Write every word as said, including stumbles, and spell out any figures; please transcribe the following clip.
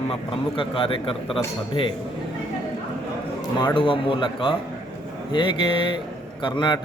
ನಮ್ಮ ಪ್ರಮುಖ ಕಾರ್ಯಕರ್ತರ ಸಭೆ ಮಾಡುವ ಮೂಲಕ ಹೇಗೆ ಕರ್ನಾಟಕ.